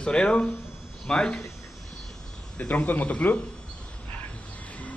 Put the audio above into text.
Tesorero, Mike, de Troncos Motoclub.